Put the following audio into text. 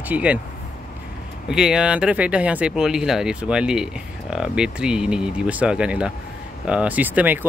Kecil kan. Okey, antara faedah yang saya peroleh lah di sebalik bateri ni dibesarkan ialah sistem aircon.